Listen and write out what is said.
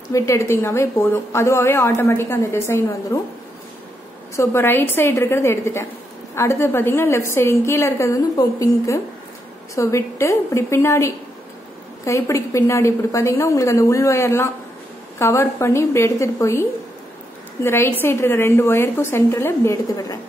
விட்டு எடுத்தீங்கன்னாவே போதும், அதுவாகவே ஆட்டோமேட்டிக்காக அந்த டிசைன் வந்துடும். ஸோ இப்போ ரைட் சைடு இருக்கிறது எடுத்துட்டேன். அடுத்தது பார்த்தீங்கன்னா லெஃப்ட் சைடு கீழே இருக்கிறது வந்து இப்போ பிங்க்கு. ஸோ விட்டு இப்படி பின்னாடி கைப்பிடிக்கு பின்னாடி இப்படி பார்த்தீங்கன்னா உங்களுக்கு அந்த உள் ஒயர்லாம் கவர் பண்ணி இப்படி எடுத்துகிட்டு போய் இந்த ரைட் சைடு இருக்கிற ரெண்டு ஒயருக்கும் சென்டரில் இப்படி எடுத்து விடுறேன்.